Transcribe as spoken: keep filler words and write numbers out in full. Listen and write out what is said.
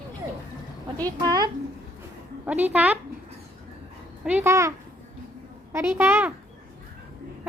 สวัสดีครับ สวัสดีครับ สวัสดีค่ะ สวัสดีค่ะ